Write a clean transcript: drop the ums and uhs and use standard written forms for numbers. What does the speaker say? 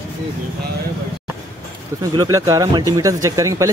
तो उसमें glow plug का आ रहा है, मल्टीमीटर से चेक करेंगे पहले।